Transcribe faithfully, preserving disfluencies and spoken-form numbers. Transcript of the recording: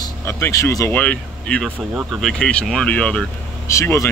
I think she was away either for work or vacation, one or the other. She wasn't.